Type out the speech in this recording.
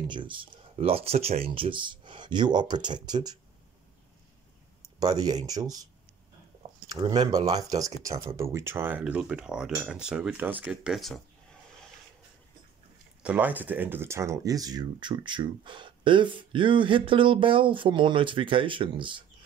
Changes. Lots of changes. You are protected by the angels. Remember, life does get tougher, but we try a little bit harder, and so it does get better. The light at the end of the tunnel is you, choo-choo, if you hit the little bell for more notifications.